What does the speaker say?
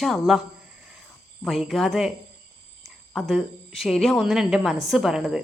അല്ലാ, വൈകാതെ അത് ശരിയാവുന്നതിന് എൻ്റെ മനസ്സ് പറയണത്.